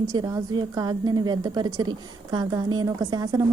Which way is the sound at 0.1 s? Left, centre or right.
Centre.